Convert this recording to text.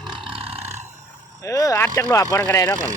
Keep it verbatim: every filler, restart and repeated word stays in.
เอออัดจักรอบก่อนก็ได้ดอกนั่น